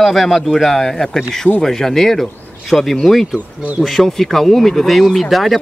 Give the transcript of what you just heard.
Ela vai madurar época de chuva, janeiro, chove muito, o chão fica úmido, vem umidade, a